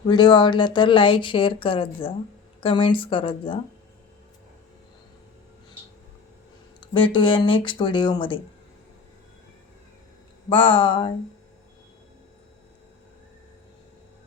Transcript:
Video आवडला तर like, share करत जा, कमेंट्स करत जा. भेटूया नेक्स्ट व्हिडिओमध्ये. बाय.